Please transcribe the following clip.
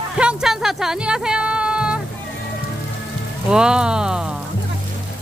평천사차 안녕하세요. 와.